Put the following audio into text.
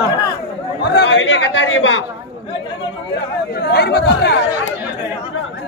வெளியே கத்தாதீங்கப்பா.